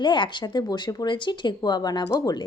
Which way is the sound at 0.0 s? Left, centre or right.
Centre.